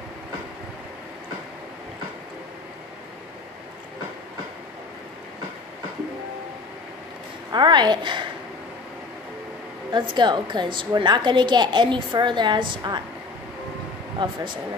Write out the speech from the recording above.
Alright. Let's go, because we're not going to get any further as I... Oh, for a second.